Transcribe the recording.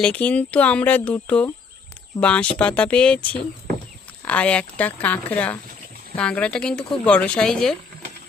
কিন্তু আমরা দুটো বাঁশ পাতা পেয়েছি আর একটা কাঁকড়া। কাঁকড়াটা কিন্তু খুব বড় সাইজের।